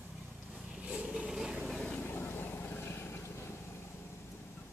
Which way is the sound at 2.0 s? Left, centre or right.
Left.